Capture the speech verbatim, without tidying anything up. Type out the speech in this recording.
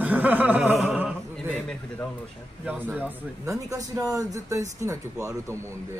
エムエムエフでダウンロードして。安い安い。何かしら絶対好きな曲はあると思うんで。